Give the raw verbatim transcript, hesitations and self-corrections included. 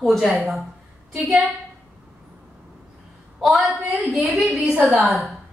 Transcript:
हो जाएगा, ठीक है। और फिर ये भी बीस हजार।